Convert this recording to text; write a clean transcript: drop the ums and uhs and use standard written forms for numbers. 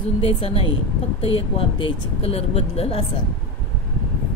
द्यायचा नाही, फक्त एक वाफ द्यायची, कलर बदलल असा.